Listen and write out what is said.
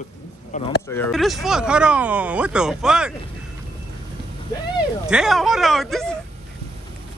Hold on, I'm still here. This fuck, hold on. What the fuck? Damn. Damn, hold on. This.